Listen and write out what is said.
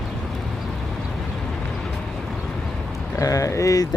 এই।